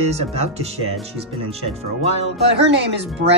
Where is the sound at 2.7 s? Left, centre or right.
Right.